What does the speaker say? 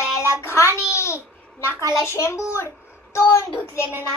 गळ्याला घाणी, नाकाला शेंबूड, तोंड धुतले ना.